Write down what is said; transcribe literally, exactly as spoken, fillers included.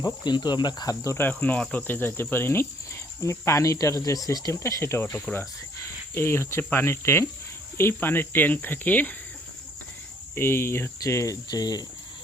কিন্তু আমরা খাদ্যটা এখনও অটোতে যাইতে পারিনি। আমি পানিটার যে সিস্টেমটা সেটা অটো করা আছে। এই হচ্ছে পানির ট্যাঙ্ক। এই পানির ট্যাঙ্ক থেকে এই হচ্ছে যে।